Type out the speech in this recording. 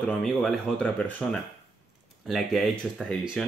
Amigo, ¿vale? Es otra persona la que ha hecho estas ediciones.